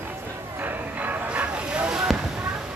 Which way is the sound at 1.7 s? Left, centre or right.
Centre.